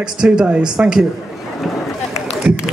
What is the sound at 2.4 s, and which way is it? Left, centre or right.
Speech, centre.